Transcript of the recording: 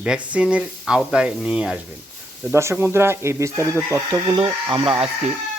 ভ্যাকসিনের আওতায় নিয়ে আসবেন। তো দর্শক বন্ধুরা, এই বিস্তারিত তথ্যগুলো আমরা আজকে।